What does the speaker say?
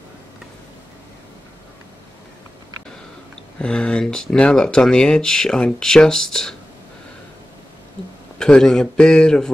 And now that I've done the edge, I'm just putting a bit of